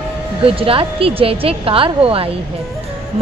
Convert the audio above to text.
गुजरात की जय जयकार हो आई है।